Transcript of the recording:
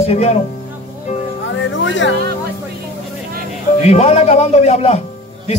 Recibieron. Aleluya. Y Juan acabando de hablar.